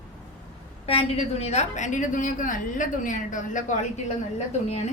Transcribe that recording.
പാൻറ്റിന്റെ തുണി ഇതാ. പാൻറ്റിന്റെ തുണിയൊക്കെ നല്ല തുണിയാണ് കേട്ടോ. നല്ല ക്വാളിറ്റി ഉള്ള നല്ല തുണിയാണ്.